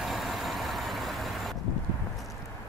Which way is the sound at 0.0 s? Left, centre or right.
Centre.